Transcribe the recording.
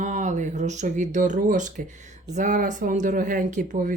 Грошові дорожки. Зараз вам, дорогенькі,